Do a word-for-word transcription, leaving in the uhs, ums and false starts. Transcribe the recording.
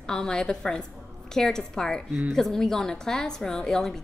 All my other friends' characters part, Mm-hmm. because when we go in the classroom, it only be